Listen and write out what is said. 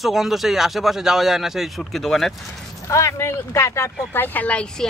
গন্ধ, সেই আশেপাশে যাওয়া যায় না সেই শুটকি দোকানের। আমি গাটার কোথায় খেলাইছি।